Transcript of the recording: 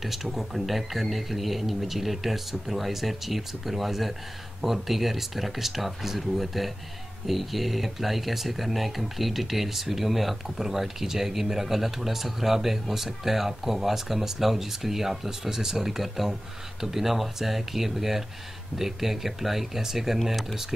टेस्टों को कंडक्ट करने के लिए invigilator, supervisor, chief supervisor और दीगर इस तरह के स्टाफ की ज़रूरत है। ये अप्लाई कैसे करना है, कंप्लीट डिटेल इस वीडियो में आपको प्रोवाइड की जाएगी। मेरा गला थोड़ा सा ख़राब है, हो सकता है आपको आवाज़ का मसला हो, जिसके लिए आप दोस्तों से सॉरी करता हूँ। तो बिना वक्त ज़ाया किए बगैर देखते हैं कि अप्लाई कैसे करना है। तो इसके